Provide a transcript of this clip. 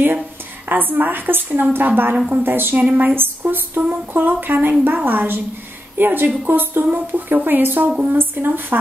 As marcas que não trabalham com teste em animais costumam colocar na embalagem. E eu digo costumam porque eu conheço algumas que não fazem.